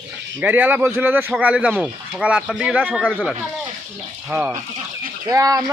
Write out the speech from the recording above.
গাড়িওয়ালা বলছিল যে সকালে যাবো, সকাল 8টার দিকে যা, সকালে চলে আসি। হ্যাঁ, আমরা।